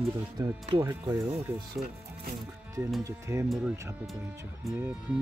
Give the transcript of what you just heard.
또 할 거예요. 그래서 그때는 이제 대물을 잡아봐야죠. 예.